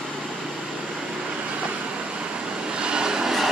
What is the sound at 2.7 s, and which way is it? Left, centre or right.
Vehicle, right.